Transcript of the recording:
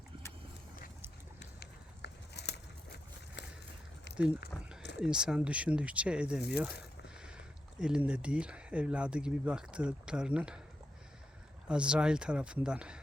Dün insan düşündükçe edemiyor. Elinde değil, evladı gibi baktıklarının Azrail tarafından.